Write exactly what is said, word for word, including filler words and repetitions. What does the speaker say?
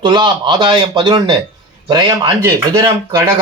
துலாம் ஆதாயம் பதினொன்று, விரயம் அஞ்சு. மிதுனம் கடகம்.